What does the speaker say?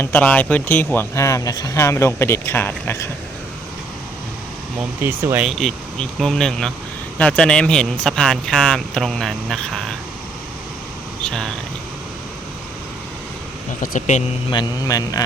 อันตรายพื้นที่หวงห้ามนะคะ ห้ามลงไปเด็ดขาดนะคะ มุมที่สวยอีกมุมหนึ่งเนาะ เราจะแนมเห็นสะพานข้ามตรงนั้นนะคะ ใช่ แล้วก็จะเป็นเหมือน